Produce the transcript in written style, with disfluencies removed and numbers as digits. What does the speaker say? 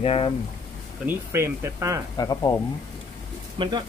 งาม ตัวนี้ Flame Tetra อ่ะครับผม มันก็